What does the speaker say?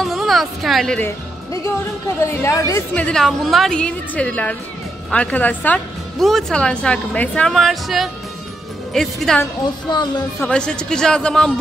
Osmanlı'nın askerleri. Ve gördüğüm kadarıyla resmedilen bunlar Yeniçeriler arkadaşlar. Bu çalan şarkı Mehter Marşı. Eskiden Osmanlı savaşa çıkacağı zaman